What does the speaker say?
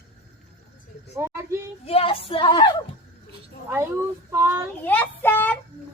Mukherjee. Yes sir. Ayush Pal. Yes sir.